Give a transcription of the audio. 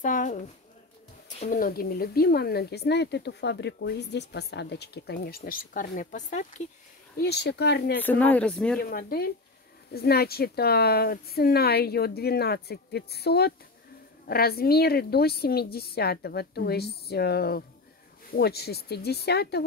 Многими любимая, многие знают эту фабрику. И здесь посадочки, конечно, шикарные посадки. И шикарная цена и размер. Модель. Значит, цена ее 12 500, размеры до 70-го, то есть от 60